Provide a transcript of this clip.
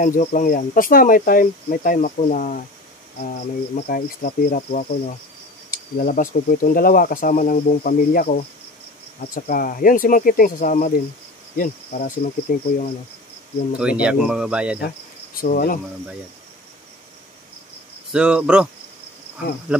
Joke lang yan. Basta may time ako na may maka-extra pera po ako, no. Ilalabas ko po itong dalawa kasama ng buong pamilya ko. At saka, yun, si Mang Kiting sasama din. Yun, para si Mang Kiting po yung ano. Yung So, hindi ako magbabayad ha. So, ano? Hindi ako magbabayad. So, bro,